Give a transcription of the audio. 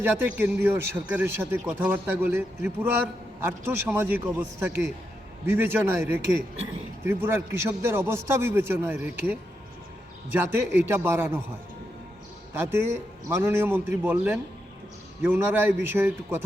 যাতে কেন্দ্রীয় সরকারের সাথে কথাবার্তা বলে ত্রিপুরার আর্থসামাজিক অবস্থাকে বিবেচনায় রেখে, ত্রিপুরার কৃষকদের অবস্থা বিবেচনায় রেখে যাতে এটা বাড়ানো হয়। তাতে মাননীয় মন্ত্রী বললেন যে ওনারা এই বিষয়ে একটু কথা।